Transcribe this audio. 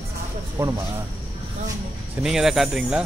போகணுமா? சரி, நீங்கள் எதாவது காட்டுறீங்களா?